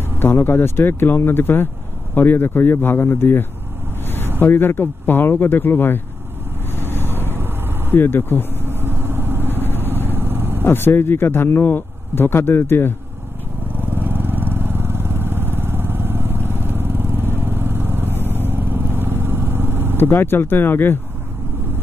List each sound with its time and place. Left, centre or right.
0.0 s speech: left
7.0 s vehicle: right
7.9 s speech: left
8.6 s vehicle: right
10.6 s speech: left
13.7 s vehicle: right
20.0 s speech: left